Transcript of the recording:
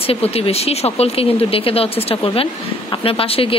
প্রতিবেশী, সকলকে কিন্তু ডেকে দেওয়ার চেষ্টা করবেন। আপনার পাশের।